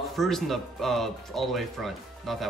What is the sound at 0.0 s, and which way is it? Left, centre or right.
Speech, centre.